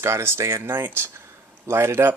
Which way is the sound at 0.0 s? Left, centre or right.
Right.